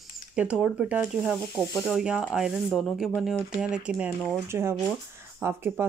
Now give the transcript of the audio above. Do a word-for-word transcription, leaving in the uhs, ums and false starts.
Cathode बेटा जो है वो कॉपर और या आयरन दोनों के बने होते हैं, लेकिन एनोड जो है वो आपके पास।